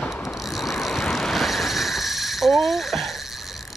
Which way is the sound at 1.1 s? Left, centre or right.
Centre.